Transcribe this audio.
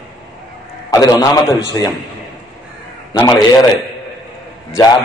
അതിലൊന്നാമത്തെ വിഷയം, നമ്മൾ ഏറെ